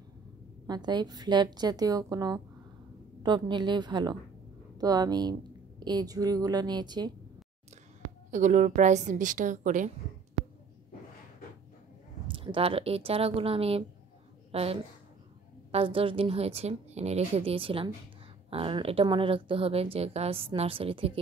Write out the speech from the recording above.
তাই ফ্ল্যাট জাতীয় কোনো টব নিলেই ভালো। তো আমি এই ঝুড়িগুলো নিয়েছি, এগুলোর প্রাইস 20 টাকা করে। তার এই চারাগুলো আমি প্রায় 5-10 দিন হয়েছে এনে রেখে দিয়েছিলাম। আর এটা মনে রাখতে হবে যে গাছ নার্সারি থেকে।